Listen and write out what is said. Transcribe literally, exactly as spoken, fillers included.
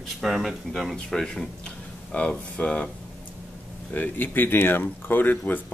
Experiment and demonstration of uh, E P D M coated with